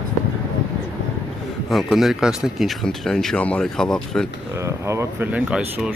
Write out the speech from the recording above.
Կներկայացնեք ինչ խնդիր է, ինչի համար եք հավաքվել։ Հավաքվել ենք այսօր։